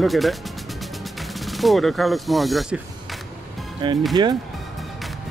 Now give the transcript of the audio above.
Look at that. Oh, the car looks more aggressive. And here,